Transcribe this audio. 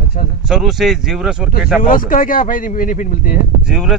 अच्छा सर। शुरू से जीवरस और केटा तो जीवरस का क्या बेनिफिट मिलते हैं? जीवरस।